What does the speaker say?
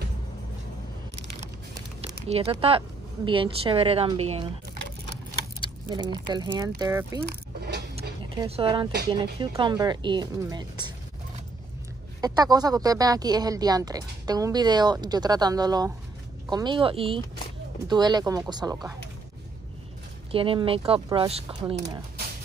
Y esto está bien chévere también. Miren, este es el Hand Therapy. Este desodorante tiene cucumber y mint. Esta cosa que ustedes ven aquí es el diantre. Tengo un video yo tratándolo conmigo y duele como cosa loca. Tiene Makeup Brush Cleaner.